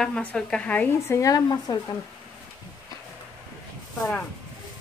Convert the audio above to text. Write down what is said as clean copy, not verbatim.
Las mazorcas ahí, enseña las mazorcas. Para.